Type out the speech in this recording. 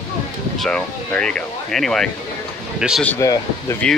So there you go. Anyway, this is the view.